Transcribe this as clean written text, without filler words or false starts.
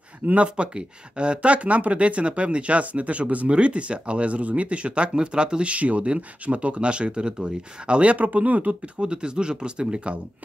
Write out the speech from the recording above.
Навпаки. Так, нам прийдеться на певний час не те, щоб змиритися, але зрозуміти, що так, ми втратили ще один шматок нашої території. Але я пропоную тут підходити з дуже простим лікалом.